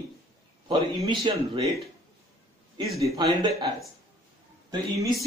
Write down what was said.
For emission rate is defined as the emission.